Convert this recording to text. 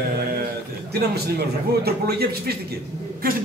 Τι να μας ενημερώσουν, αφού η τροπολογία ψηφίστηκε. Ποιος την